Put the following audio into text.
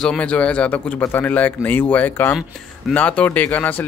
में जो है ज़्यादा कुछ बताने लायक नहीं हुआ है काम, ना तो डेगाना से।